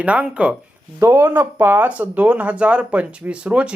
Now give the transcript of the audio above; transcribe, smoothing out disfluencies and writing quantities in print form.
दिनांक 2/5/2025 रोजी.